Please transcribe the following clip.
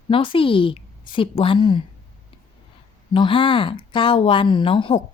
น้อง 4 10 วัน น้อง 5 9 วัน น้อง 6